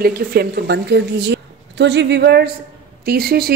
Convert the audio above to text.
की फ्लेम को बंद कर दीजिए। तो जी व्यूअर्स, तीसरी चीज़।